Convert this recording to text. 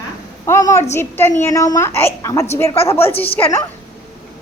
ও মোর জিপটা নিয়ে নাও মা। এই, আমার জিভের কথা বলছিস কেন?